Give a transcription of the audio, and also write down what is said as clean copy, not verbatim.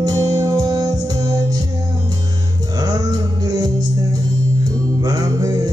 Ones that you understand, my baby.